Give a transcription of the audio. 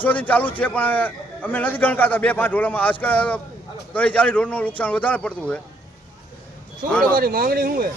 વર્ષોથી ચાલુ જ છે, પણ અમે નથી ગણકાતા. 2-5 ઢોલામાં આજકાલ 30-40 ઢોરનું નુકસાન વધારે પડતું છે. શું તમારી માંગણી શું છે?